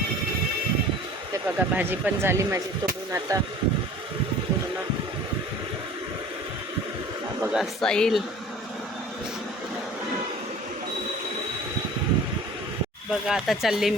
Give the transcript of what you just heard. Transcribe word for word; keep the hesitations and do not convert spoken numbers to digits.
ते बघा, भाजी पण झाली माझी तोडून आता पूर्ण. हा बघा साहिल. बघा, आता चालले.